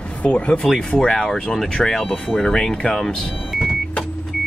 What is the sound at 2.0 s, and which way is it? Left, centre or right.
Speech, left.